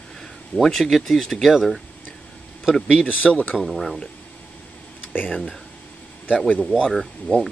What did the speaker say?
Once you get these together, put a bead of silicone around it, and that way the water won't